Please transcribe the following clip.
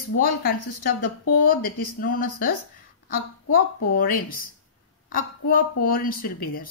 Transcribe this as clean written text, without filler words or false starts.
Wall consists of the pore that is known as aquaporins. Aquaporins will be there.